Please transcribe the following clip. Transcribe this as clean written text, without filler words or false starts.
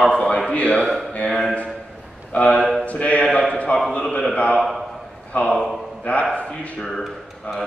Powerful idea, and today I'd like to talk a little bit about how that future